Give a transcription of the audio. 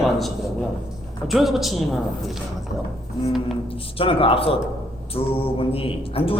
많으시더라고요. 조현수 코치님은 어떻게 생각하세요? 저는 그 앞서 두 분이 안 좋은.